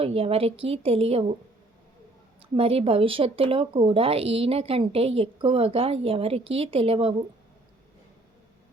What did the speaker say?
ఎవరికీ తెలియవు. మరి భవిష్యత్తులో కూడా ఈయన కంటే ఎక్కువగా ఎవరికీ తెలవవు.